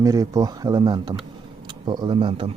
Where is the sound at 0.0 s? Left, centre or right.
Centre.